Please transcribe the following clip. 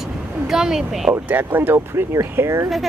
Gummy bear. Oh, Declan, don't put it in your hair.